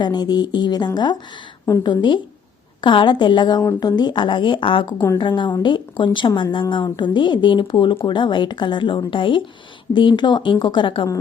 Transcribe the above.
అనేది ఈ విధంగా ఉంటుంది. కాడ తెల్లగా ఉంటుంది, అలాగే ఆకు గుండ్రంగా ఉండి కొంచెం మందంగా ఉంటుంది. దీని పూలు కూడా వైట్ కలర్లో ఉంటాయి. దీంట్లో ఇంకొక రకం.